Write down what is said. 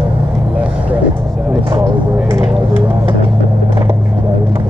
Less stressful setting. Probably very library.